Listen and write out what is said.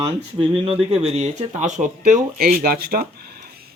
বিভিন্ন দিকে বেরিয়েছে, তা সত্ত্বেও এই গাছটা।